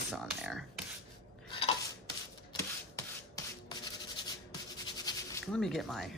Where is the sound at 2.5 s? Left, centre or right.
Centre.